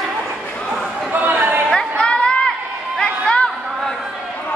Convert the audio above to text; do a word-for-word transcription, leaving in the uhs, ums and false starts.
Let's go! Let's go!